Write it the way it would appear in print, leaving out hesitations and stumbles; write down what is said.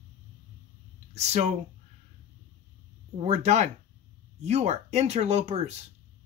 So we're done. You are interlopers.